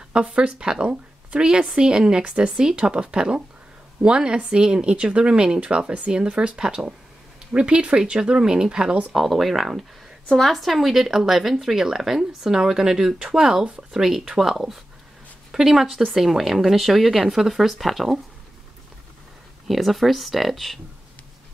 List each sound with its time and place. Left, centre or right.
0.1 s a woman's voice: right
9.1 s speech: centre
10.3 s speech: centre
19.7 s speech: centre